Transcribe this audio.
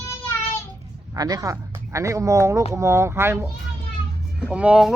อันนี้ค่ะ อันนี้อุโมงค์ลูก อุโมงค์ ใคร อุโมงค์